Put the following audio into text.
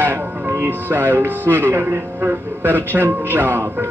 On the east side of the city, but a temp job.